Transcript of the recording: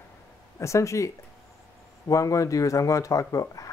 Essentially, what I'm going to do is I'm going to talk about